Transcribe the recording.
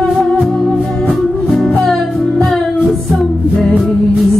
And then someday.